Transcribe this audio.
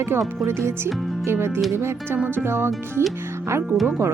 Of করে দিয়েছি। এবার দিয়ে দেবো 1 চামচ গাওয়া ঘি আর গুঁড়ো গরম।